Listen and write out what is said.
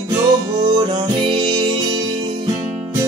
প্রহর আমি।